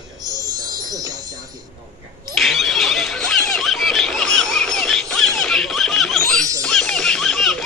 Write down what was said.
感受一下客家虾饼的那种感觉。